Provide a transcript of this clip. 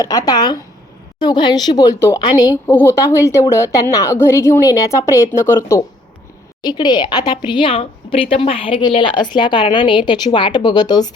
आता दोघांशी बोलतो आणि होता होईल तेवढं त्यांना घरी घेऊन येण्याचा प्रयत्न करतो. इकडे आता प्रिया प्रीतम बाहेर गेलेला असल्या कारणाने त्याची वाट बघत असते.